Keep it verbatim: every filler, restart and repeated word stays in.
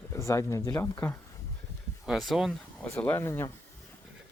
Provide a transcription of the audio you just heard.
Задня ділянка, газон, озеленення.